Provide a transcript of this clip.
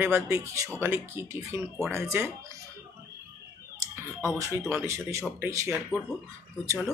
এবার দেখি সকালে কি টিফিন করা যায়, অবশ্যই তোমাদের সাথে সবটাই শেয়ার করব। তো চলো।